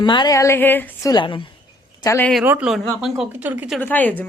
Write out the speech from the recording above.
મારે હાલે હે સુલાનું ચાલે હે રોટલો ને પંખો કીચડ કીચડ થાય જ.